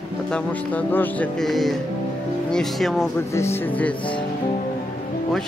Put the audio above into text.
Потому что дождик, и не все могут здесь сидеть.